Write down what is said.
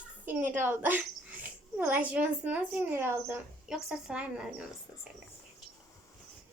Sinir oldu. Bulaşmasına sinir oldum. Yoksa slime oynamasını seviyorum.